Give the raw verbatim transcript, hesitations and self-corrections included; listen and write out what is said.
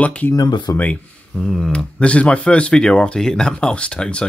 Lucky number for me. Mm. This is my first video after hitting that milestone, so